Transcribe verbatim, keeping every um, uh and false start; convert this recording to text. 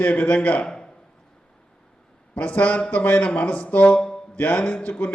విధంగా ప్రశాంతమైన మనసుతో ధ్యానించుకునే.